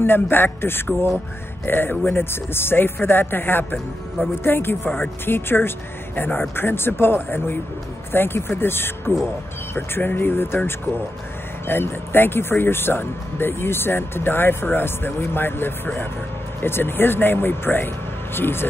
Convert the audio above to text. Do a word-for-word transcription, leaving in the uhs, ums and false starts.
Them back to school uh, when it's safe for that to happen. Lord, we thank you for our teachers and our principal, and we thank you for this school, for Trinity Lutheran School. And thank you for your son that you sent to die for us that we might live forever. It's in his name we pray, Jesus.